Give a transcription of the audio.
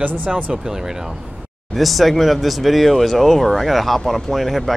Doesn't sound so appealing right now. This segment of this video is over. I gotta hop on a plane and head back.